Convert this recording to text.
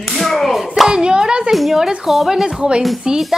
Señoras, señores, jóvenes, jovencitas.